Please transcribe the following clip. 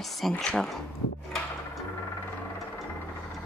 Central.